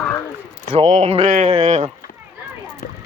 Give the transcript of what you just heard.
Zombi.